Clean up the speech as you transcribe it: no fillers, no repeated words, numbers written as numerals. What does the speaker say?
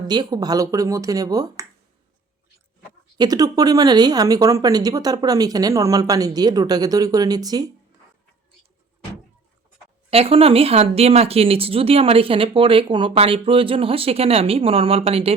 দিয়ে খুব ভালো করে মথে নেব। এতটুকু পরিমাণেরই আমি গরম পানি দিব, তারপর আমি এখানে নর্মাল পানি দিয়ে ডোটাকে তৈরি করে নিচ্ছি। এখন আমি হাত দিয়ে মাখিয়ে নিচ্ছি। যদি আমার এখানে পরে কোনো পানির প্রয়োজন হয় সেখানে আমি নর্মাল পানিটাই